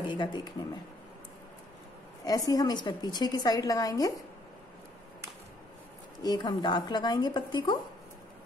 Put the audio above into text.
लगेगा देखने में। ऐसी हम इसमें पीछे की साइड लगाएंगे, एक हम डार्क लगाएंगे पत्ती को।